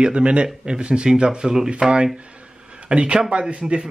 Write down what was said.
At the minute, everything seems absolutely fine. And you can buy this in different